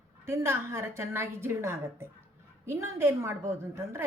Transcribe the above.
ತಿಂದ ಆಹಾರ ಚೆನ್ನಾಗಿ ಜೀರ್ಣ ಆಗುತ್ತೆ. ಇನ್ನೊಂದೇನು ಮಾಡ್ಬೋದು ಅಂತಂದರೆ.